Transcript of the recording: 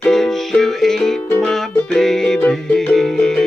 Is you ain't my baby.